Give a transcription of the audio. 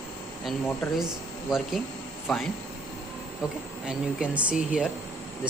And motor is working fine. Okay, and you can see here the